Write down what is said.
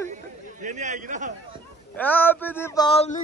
ये नहीं आएगी ना। हैप्पी दीपावली।